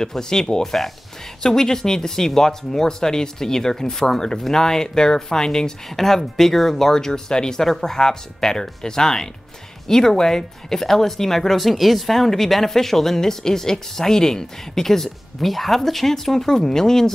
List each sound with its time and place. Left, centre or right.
0.0 s speech: left
0.7 s speech: centre
1.4 s speech: centre
5.9 s speech: centre